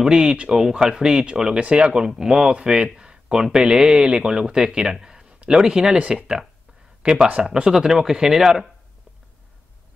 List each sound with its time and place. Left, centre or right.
0.0 s speech: centre